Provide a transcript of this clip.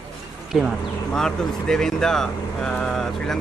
මාර්තු 22 වෙනිදා ශ්‍රී ලංකා.